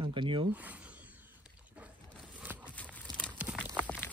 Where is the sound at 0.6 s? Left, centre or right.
Centre.